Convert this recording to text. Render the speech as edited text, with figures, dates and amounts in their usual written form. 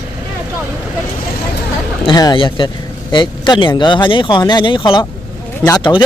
Yog koj niam nkawd ho nyob ib qho, neb ho nyob ib qho los? Hnyav tsawv thiab.